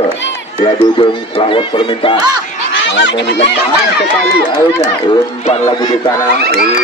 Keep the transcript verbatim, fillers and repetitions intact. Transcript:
Ya di ujung selawat permintaan. Namun lemah sekali akhirnya umpan lagi di sana.